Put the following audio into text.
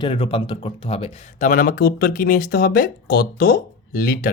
রূপান্তর করতে হবে। তার মানে আমাকে উত্তর কি নিয়ে আসতে হবে? কত লিটার।